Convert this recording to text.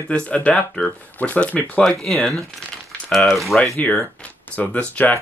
This adapter, which lets me plug in right here. So this jack